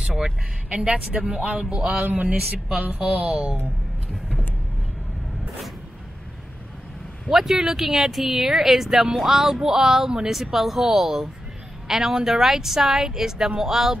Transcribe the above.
Resort, and that's the Moalboal Municipal Hall. What you're looking at here is the Moalboal Municipal Hall. And on the right side is the Moalboal.